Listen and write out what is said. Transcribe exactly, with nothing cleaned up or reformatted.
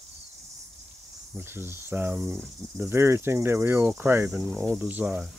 Which is um, the very thing that we all crave and all desire.